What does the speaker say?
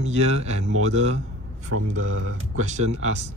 Year and model from the question asked.